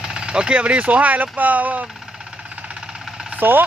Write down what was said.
Có kia đi số 2 lớp số.